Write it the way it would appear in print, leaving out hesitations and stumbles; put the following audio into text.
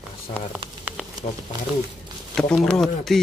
Pasar. Roti parut. Tepung roti.